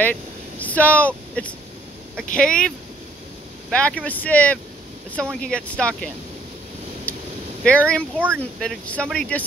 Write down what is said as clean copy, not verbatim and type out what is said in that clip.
Right? So it's a cave, back of a sieve that someone can get stuck in. Very important that if somebody